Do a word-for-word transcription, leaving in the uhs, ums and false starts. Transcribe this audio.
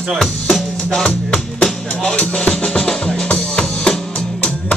Sorry, it starts. It, it,